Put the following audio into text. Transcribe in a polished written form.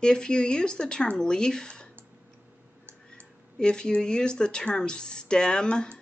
If you use the term leaf, if you use the term stem,